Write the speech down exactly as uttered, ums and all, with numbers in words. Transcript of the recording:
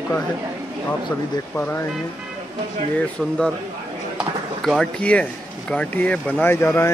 है, आप सभी देख पा रहे हैं। ये सुंदर गांठिए गांठिए बनाए जा रहे हैं।